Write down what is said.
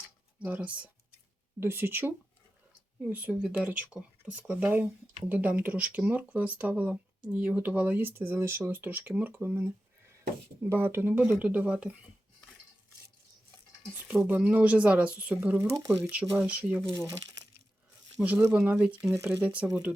Зараз досічу і ось у відеречко поскладаю. Додам трошки моркви, оставила. Її готувала їсти, залишилось трошки моркви у мене. Багато не буду додавати. Спробуємо. Ну, вже зараз ось беру в руку і відчуваю, що є волога. Можливо, навіть і не прийдеться воду.